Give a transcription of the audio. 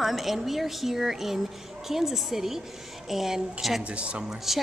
And we are here in Kansas City and Kansas somewhere.